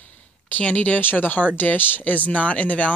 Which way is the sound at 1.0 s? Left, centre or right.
Left.